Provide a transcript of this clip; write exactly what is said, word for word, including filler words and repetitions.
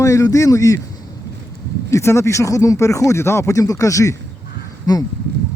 Людину і, і це на пішохідному переході, да, а потім докажи. Ну,